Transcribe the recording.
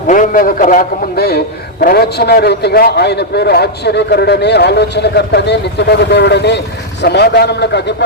భూమి మీదకు రాకముందే ప్రవచన రీతిగా ఆయన పేరు ఆశ్చర్యకరుడని, ఆలోచనకర్తని, నిత్యుడగు దేవుడని, సమాధానములకు అధిపతి.